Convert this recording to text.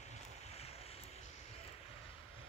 (no speech)